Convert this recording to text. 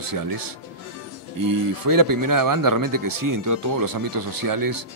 Sociales. Y fue la primera banda realmente que sí entró a todos los ámbitos sociales.